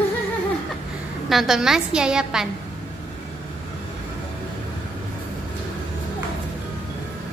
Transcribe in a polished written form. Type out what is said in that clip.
Nonton Mas Yayapan.